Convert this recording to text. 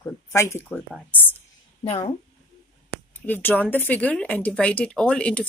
Five equal parts. Now, we've drawn the figure and divided all into